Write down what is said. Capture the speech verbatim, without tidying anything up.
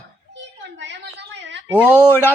কি কোন ভাই, আমার জামাই হয়। ও, এটা।